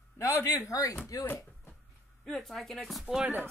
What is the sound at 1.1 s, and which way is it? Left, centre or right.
Speech, left.